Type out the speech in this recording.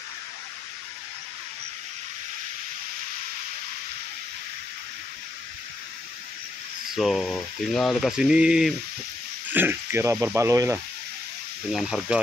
So, tinggal dekat sini kira berbaloi lah dengan harga.